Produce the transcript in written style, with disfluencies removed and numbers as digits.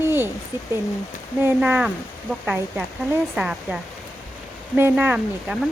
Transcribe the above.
นี่สิเป็นแม่น้ำบ่ไกลจากทะเลสาบจ้ะ แม่น้ำนี่ก็มัน